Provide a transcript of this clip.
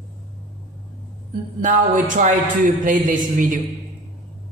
Now we try to play this video.